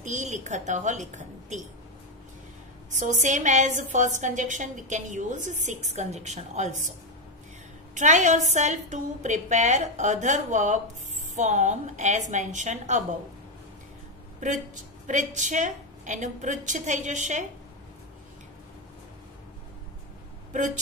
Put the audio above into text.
Likhataha, likhanti. So same as first conjunction, we can use sixth conjunction also. Try yourself to prepare other verb form as mentioned above. પૃચ્છ એનું પૃચ્છ થઈ જશે.